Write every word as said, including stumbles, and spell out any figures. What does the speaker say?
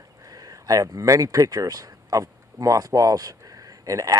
I have many pictures of mothballs and